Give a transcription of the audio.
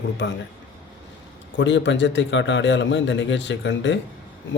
கொடுப்பாங்க. கொடிய பஞ்சத்தை காட்டும் அடையாளமாக இந்த நிகழ்ச்சியை கண்டு.